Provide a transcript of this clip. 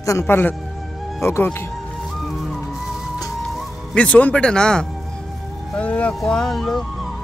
పర్లేదు. Okay okay. మీది సోంపేటనా? కోళ్ళు.